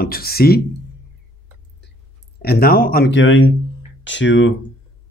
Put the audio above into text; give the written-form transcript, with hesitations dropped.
To C. And now I'm going to